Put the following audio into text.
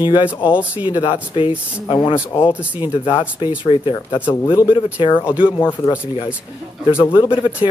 You guys all see into that space? I want us all to see into that space right there. That's a little bit of a tear. I'll do it more for the rest of you guys. There's a little bit of a tear.